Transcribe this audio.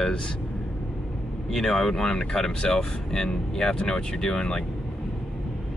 You know, I wouldn't want him to cut himself, and you have to know what you're doing. Like,